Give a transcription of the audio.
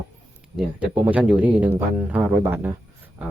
เนี่ยจัดโปรโมชั่นอยู่ที่ 1,500 บาทนะ